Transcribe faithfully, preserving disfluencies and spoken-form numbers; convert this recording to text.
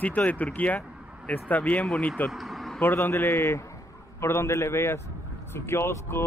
Sitio de Turquía está bien bonito. Por donde le, por donde le veas su kiosco.